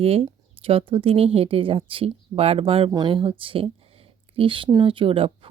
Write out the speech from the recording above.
যতদিনই হেঁটে যাচ্ছি বারবার মনে হচ্ছে কৃষ্ণচূড়া।